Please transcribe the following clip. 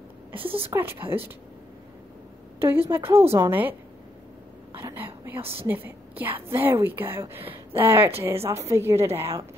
Is this a scratch post? Do I use my claws on it? I don't know. Maybe I'll sniff it. Yeah, there we go. There it is. I figured it out.